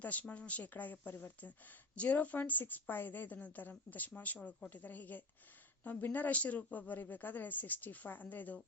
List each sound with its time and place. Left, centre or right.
0.0 s a woman's voice: centre